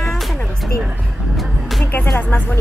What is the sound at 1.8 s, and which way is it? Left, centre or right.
Music, left.